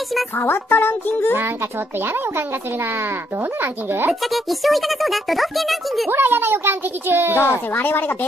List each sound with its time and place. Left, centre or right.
0.4 s a woman's voice: left
3.6 s a child's voice: right
4.1 s a child's voice: centre
6.0 s a child's voice: right
7.3 s a woman's voice: left